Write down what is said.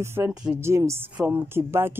Different regimes from Kibaki.